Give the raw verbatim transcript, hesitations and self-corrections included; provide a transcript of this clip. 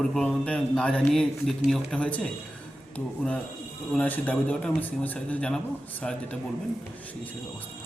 পরিকল্পনাতে না জানিয়ে যে নিয়োগটা হয়েছে, তো ওনার ওনার সেই দাবি দেওয়াটা আমি সিএমও স্যারের কাছে জানাবো। স্যার যেটা বলবেন সেই হিসেবে ব্যবস্থা।